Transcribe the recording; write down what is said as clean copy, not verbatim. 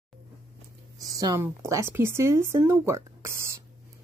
Some glass pieces in the works.